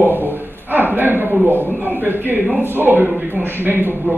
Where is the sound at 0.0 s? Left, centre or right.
Right.